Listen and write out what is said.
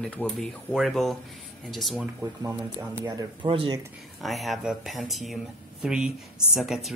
It will be horrible. And just one quick moment on the other project. I have a Pentium 3 socket.